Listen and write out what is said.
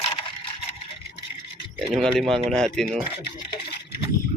Yan yung alimango natin, oh.